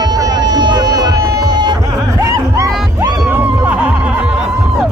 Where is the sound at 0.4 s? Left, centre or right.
Right.